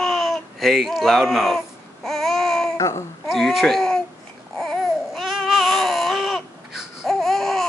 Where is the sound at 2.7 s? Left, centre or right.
Left.